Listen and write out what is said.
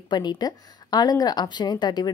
பண்ணிவிட்டு ஆளுங்கிற ஆப்ஷனையும் தட்டி.